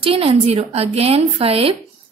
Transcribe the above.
And 0. Again 5.